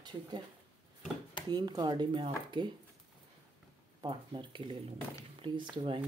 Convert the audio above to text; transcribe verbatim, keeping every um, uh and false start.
ठीक है, तीन कार्ड ही मैं आपके पार्टनर के लिए लूँगी। Please divine.